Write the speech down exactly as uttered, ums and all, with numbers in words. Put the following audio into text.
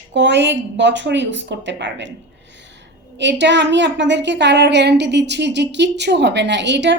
কয়েক বছর ইউজ করতে পারবেন। এটা আমি আপনাদেরকে কালার গ্যারান্টি দিচ্ছি যে কিচ্ছু হবে না এটার।